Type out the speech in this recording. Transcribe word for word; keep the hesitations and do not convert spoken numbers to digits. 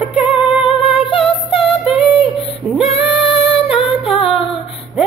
The girl I used to be. No, no, no.